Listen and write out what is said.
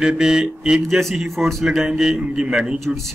पे एक जैसी ही फोर्स लगाएंगे, उनकी मैग्नीट्यूड।